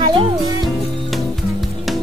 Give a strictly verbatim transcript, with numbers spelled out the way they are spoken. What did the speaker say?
Hallo.